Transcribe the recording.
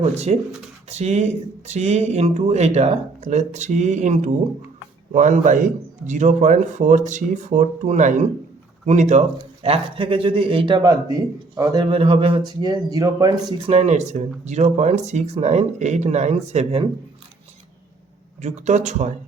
করছি three three into এইটা, তাহলে 3 into 1 by 0.43429 গুণিতক 1 থেকে যদি এইটা বাদ দিই, আমাদের বের হবে হচ্ছে গিয়ে 0.6987, 0.69897 যুক্ত 6।